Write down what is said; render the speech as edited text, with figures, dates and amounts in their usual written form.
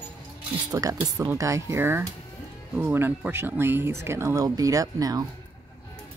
We still got this little guy here. Ooh, and unfortunately, he's getting a little beat up now.